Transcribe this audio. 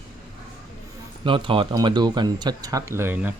เราถอดออกมาดูกันชัดๆเลยนะ